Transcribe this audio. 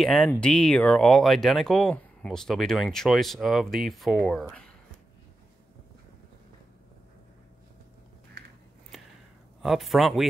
And D are all identical. We'll still be doing choice of the four. Up front, we